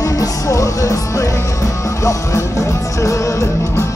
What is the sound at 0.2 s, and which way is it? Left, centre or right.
Music, left.